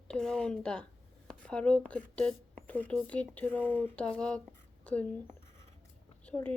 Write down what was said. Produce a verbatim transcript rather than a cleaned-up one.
들어온다. 바로 그때 도둑이 들어오다가 큰 소리로.